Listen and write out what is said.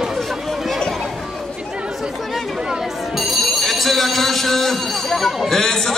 Et c'est la cloche. Et ça.